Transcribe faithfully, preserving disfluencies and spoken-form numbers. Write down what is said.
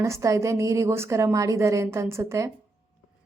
ಕಾಣಿಸ್ತಾ ಇದೆ, ನೀರಿಗೋಸ್ಕರ ಮಾಡಿದ್ದಾರೆ ಅಂತ ಅನ್ಸುತ್ತೆ.